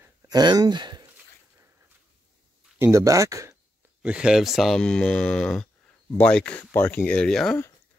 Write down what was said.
And in the back we have some bike parking area.